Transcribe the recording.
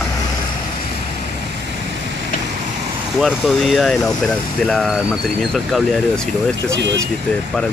Cuarto día de la mantenimiento del cable aéreo de Ciroeste, Ciroeste para el